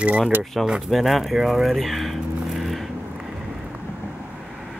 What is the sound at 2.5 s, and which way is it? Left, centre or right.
Vehicle, centre.